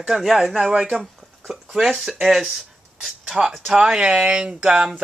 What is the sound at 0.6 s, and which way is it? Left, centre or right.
Speech, right.